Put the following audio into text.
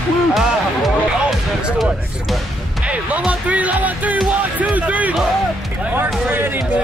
Hey, love on three, love on three, 1, 2, 3.